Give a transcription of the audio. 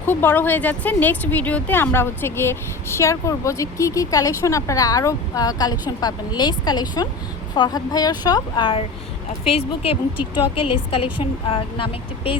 খুব বড় হয়ে যাচ্ছে। নেক্সট ভিডিওতে আমরা হচ্ছে গিয়ে শেয়ার করব যে কি কি কালেকশন আপনারা আরও কালেকশন পাবেন। লেস কালেকশন ফরহাদ ভাইয়ার শপ, আর ফেসবুকে এবং টিকটকে লেস কালেকশন নামে একটি পেজ।